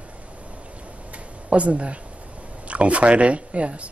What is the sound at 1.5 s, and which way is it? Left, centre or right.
Speech, right.